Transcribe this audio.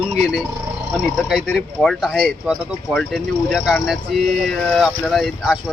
गेले, पण इथं काहीतरी फॉल्ट आहे. तो आता तो फॉल्ट त्यांनी उद्या काढण्याची आपल्याला एक आश्वासन.